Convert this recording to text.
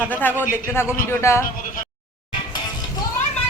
সাথে থাকো, দেখতে থাকো ভিডিওটা।